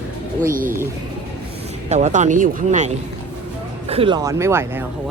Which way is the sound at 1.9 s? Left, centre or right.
Right.